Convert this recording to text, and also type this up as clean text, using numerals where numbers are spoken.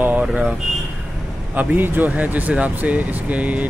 और अभी जो है जिस हिसाब से इसके